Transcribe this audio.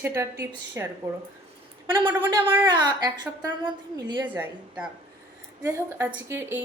সেটার tips share করো। মানে মোটামুটি আমার এক সপ্তাহের মধ্যে মিলিয়ে যায় দাগ। যাই হোক, আজকের এই।